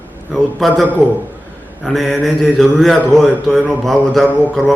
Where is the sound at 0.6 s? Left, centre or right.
Centre.